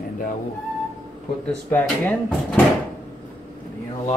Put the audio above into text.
And we'll put this back in. The interlock.